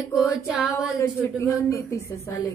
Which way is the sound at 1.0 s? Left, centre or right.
Left.